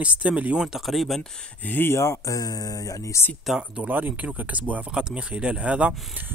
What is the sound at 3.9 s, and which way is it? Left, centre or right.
Speech, right.